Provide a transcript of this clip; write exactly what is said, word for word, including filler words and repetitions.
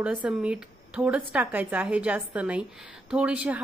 थोडंसं मीठ थोडंच टाकायचं आहे, जास्त नाही. थोडीशी.